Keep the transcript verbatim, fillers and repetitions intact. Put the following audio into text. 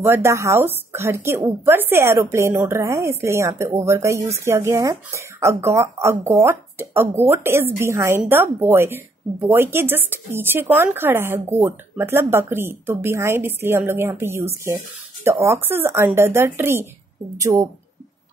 Over the house, घर के ऊपर से एरोप्लेन उड़ रहा है, इसलिए यहाँ पे ओवर का यूज किया गया है। A goat a goat is behind the boy, boy के जस्ट पीछे कौन खड़ा है? गोट मतलब बकरी, तो बिहाइंड इसलिए हम लोग यहाँ पे यूज किए। The ox is under the tree, जो।